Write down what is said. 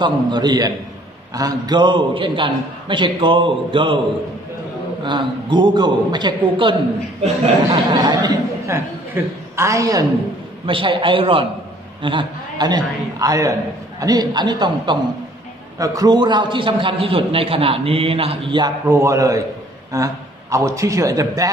ต้องเรียน Go เช่นกันไม่ใช่ go go Google ไม่ใช่ Google คือ iron ไม่ใช่ iron อันนี้ iron อันนี้ต้องครูเราที่สำคัญที่สุดในขณะนี้นะอย่ากลัวเลยนะ Our teacher is the best.